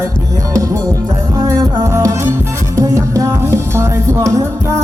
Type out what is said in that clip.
เปรี้ยวถูกใจไอ้เรา พยักย้ายไปทั่วเรือนกา